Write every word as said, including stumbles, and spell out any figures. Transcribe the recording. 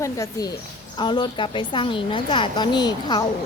พิ่นก็สิเอารถกลับไปสั่งอีกเนาะจ้ะตอนนี้เขา